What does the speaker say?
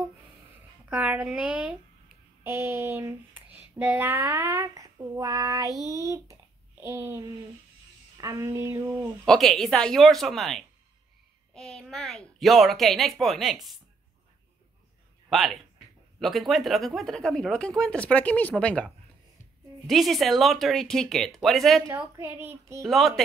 Carne, black, white, and blue. Okay, is that yours or mine? Mine. Your, okay, next point, next. Vale. Lo que encuentres, lo que encuentres en el camino, lo que encuentres, por aquí mismo, venga. This is a lottery ticket. What is it? Lottery ticket.